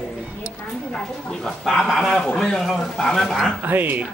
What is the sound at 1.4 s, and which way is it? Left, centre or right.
Speech, centre.